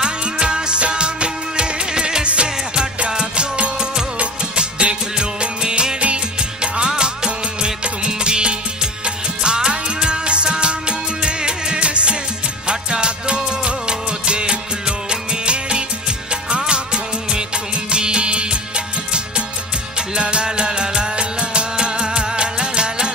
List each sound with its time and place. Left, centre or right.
0.0 s music: right
5.9 s music: right
12.6 s music of bollywood: right
17.9 s music: right
20.2 s music: right